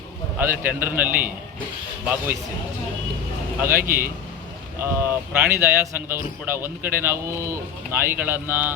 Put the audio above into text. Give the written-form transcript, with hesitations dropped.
ಆದರೆ ಟೆಂಡರ್ನಲ್ಲಿ ಭಾಗವಹಿಸಿಲ್ಲ. ಹಾಗಾಗಿ ಪ್ರಾಣಿ ದಯಾ ಸಂಘದವರು ಕೂಡ ಒಂದು ಕಡೆ ನಾವು ನಾಯಿಗಳನ್ನು.